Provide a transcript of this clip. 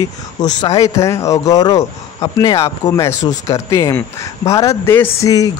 उत्साहित हैं और गौरव अपने आप को महसूस करते हैं। भारत देश ही।